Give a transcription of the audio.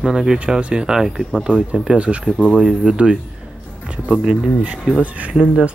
Mano greičiausiai. Ai, kaip matau, įtempėjas kažkaip labai viduj. Čia pagrindinis škyvas išlindęs.